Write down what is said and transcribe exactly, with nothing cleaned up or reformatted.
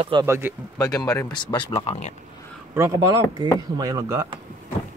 Ke bagi, bagian baris, baris belakangnya. Ruang kepala oke, lumayan lega.